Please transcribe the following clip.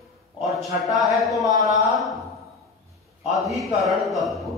और छठा है तुम्हारा अधिकरण तत्व।